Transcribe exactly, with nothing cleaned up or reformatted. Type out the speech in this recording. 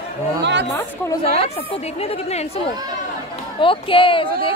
Mask खोलो जरा, सबको देखने तो कितना हैंडसम हो। ओके, सो देख।